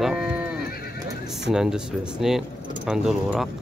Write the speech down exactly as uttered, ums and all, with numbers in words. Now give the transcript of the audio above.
السن عنده سبع سنين، عنده الوراق.